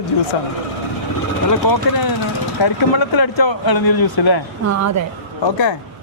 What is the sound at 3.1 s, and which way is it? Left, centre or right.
Speech, left.